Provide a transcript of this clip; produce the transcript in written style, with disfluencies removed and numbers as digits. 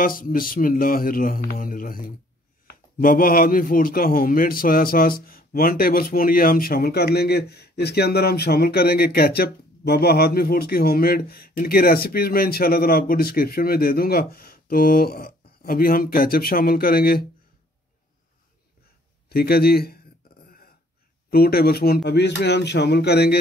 बिस्मिल्लाहिर्रहमानिर्रहीम। बाबा हाज़मी फूड्स का homemade soya sauce 1 tablespoon ये हम शामिल कर लेंगे। इसके अंदर हम शामिल करेंगे केचप, बाबा हाज़मी फूड्स की होममेड। इनकी रेसिपीज़ मैं इंशाअल्लाह ताला आपको डिस्क्रिप्शन में दे दूंगा। तो अभी हम केचप शामिल करेंगे, ठीक है जी, 2 टेबलस्पून। अभी इसमें हम शामिल करेंगे।